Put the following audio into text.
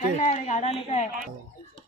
गाड़ा नहीं का है।